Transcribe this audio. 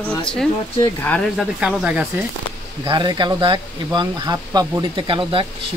এটা হচ্ছে ঘাড়ের যাদের কালো দাগ আছে, ঘাড়ের কালো দাগ এবং হাত পা বডিতে কালো দাগ।